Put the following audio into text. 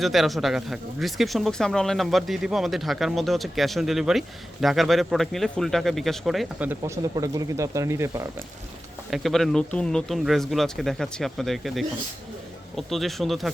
1300 টাকা থাকবে। ডিসক্রিপশন বক্সে আমরা অনলাইন নাম্বার দিয়ে দিব। আমাদের ঢাকার মধ্যে হচ্ছে cash on delivery, ঢাকার বাইরে প্রোডাক্ট নিলে ফুল টাকা বিকাশ করে আপনাদের পছন্দের প্রোডাক্টগুলো কিন্তু আপনারা নিতে পারবেন। একেবারে নতুন নতুন ড্রেসগুলো আজকে দেখাচ্ছি আপনাদেরকে। দেখুন কত যে সুন্দর।